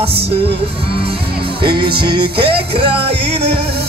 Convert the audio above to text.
Lasy i dzikie krainy.